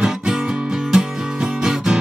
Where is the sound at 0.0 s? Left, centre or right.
Centre.